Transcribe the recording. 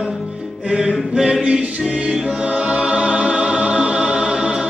En felicidad.